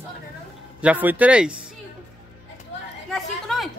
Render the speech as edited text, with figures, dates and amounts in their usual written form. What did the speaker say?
Já foi 3? Não é 5 não, então.